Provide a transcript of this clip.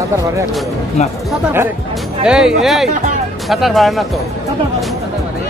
না। এই এই সাঁতার পারে না তো।